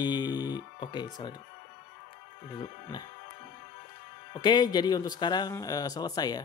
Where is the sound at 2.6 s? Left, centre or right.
Centre.